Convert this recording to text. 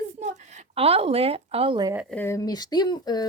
Але між тим.